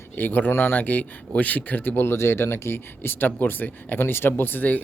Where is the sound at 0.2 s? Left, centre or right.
Left.